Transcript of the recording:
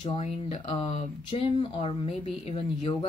Joined a gym or maybe even yoga.